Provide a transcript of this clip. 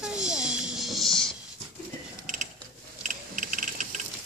Yes.